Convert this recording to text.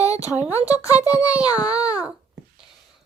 잘난 척 하잖아요.